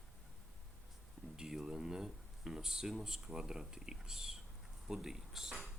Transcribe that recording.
Ділене на синус квадрат х по dx.